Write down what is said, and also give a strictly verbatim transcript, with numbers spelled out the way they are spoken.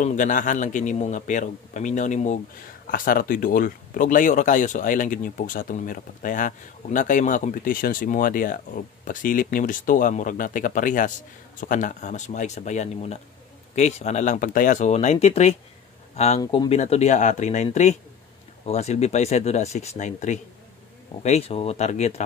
Ganahan lang kini mo nga pero paminaw nimo asa ra toy duol. Pero og layo ra kayo, so ay lang gyud niyo pug sa atong numero pagtaya ha. Ug na kay mga computations imuha diya o pagsilip nimo dito, ah, murag natay ka parehas. So kana ah, mas maayog sa bayan nimo na. Okay, so ana lang pagtaya. So ninety-three ang kombi na to diha, ah, three nine three. Ug ang silbi pa isa to da six nine three. Okay, so target ra.